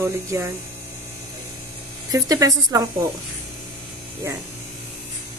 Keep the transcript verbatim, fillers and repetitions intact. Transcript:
Solid yan. fifty pesos lang po. Yan.